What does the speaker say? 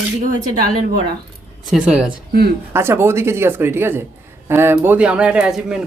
এদিকে হয়েছে ডালের বড়া। শেষ হয়ে গেছে। আচ্ছা, বৌদিকে জিজ্ঞাসা করি, ঠিক আছে? হ্যাঁ বৌদি, আমরা একটা অ্যাচিভমেন্ট।